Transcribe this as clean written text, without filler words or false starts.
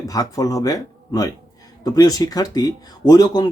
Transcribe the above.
ভাগফল হবে 9। তো প্রিয় শিক্ষার্থী, ওই রকম।